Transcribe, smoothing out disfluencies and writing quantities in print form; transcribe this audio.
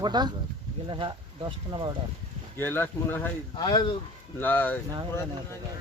কটা? গেলাস 10টা না 12টা? গেলাস মনে হয় না। না, আমি জানি না।